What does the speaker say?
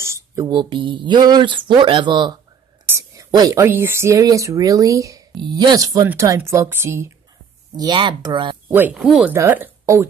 It will be yours forever. Wait, are you serious, really? Yes, Funtime Foxy. Yeah, bruh. Wait, who was that? Oh,